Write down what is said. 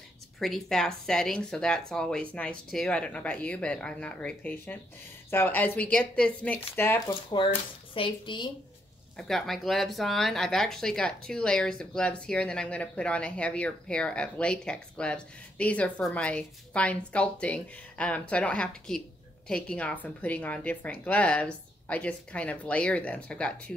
It's pretty fast setting, so that's always nice too. I don't know about you, but I'm not very patient. So as we get this mixed up, of course, safety. I've got my gloves on. I've actually got two layers of gloves here, and then I'm going to put on a heavier pair of latex gloves. These are for my fine sculpting, so I don't have to keep taking off and putting on different gloves. I just kind of layer them. So I've got two